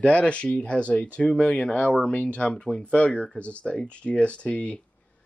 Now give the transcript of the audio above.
Data sheet has a 2 million hour mean time between failure because it's the HGST.